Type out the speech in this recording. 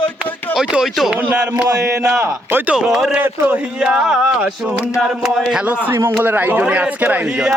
ওই তো, ওই তো। সোনার ময়না। ওই তো। ঘরে তো হিয়া সোনার ময়না। হ্যালো শ্রীমঙ্গলের আয়োজনে আজকের আয়োজন।